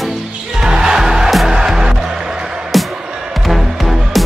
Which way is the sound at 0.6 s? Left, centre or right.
Centre.